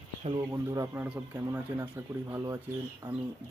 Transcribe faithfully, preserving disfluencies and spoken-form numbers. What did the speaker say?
Hello বন্ধুরা, আপনারা সব কেমন আছেন? আশা করি ভালো আছেন। আমি।